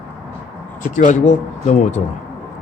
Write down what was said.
제껴가지고 넘어오잖아.